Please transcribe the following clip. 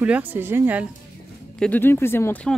Couleur, c'est génial. Les doudounes que je vous ai montré, on